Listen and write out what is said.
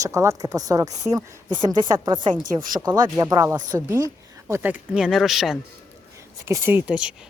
Шоколадки по 47, 80% шоколад я брала собі. Отак, ні, не Рошен, такий Світоч.